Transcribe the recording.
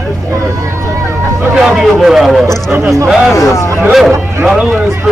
Look how beautiful that looks. I mean, that is killer. Not only is